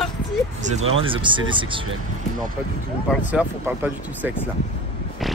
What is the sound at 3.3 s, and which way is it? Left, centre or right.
Speech, centre.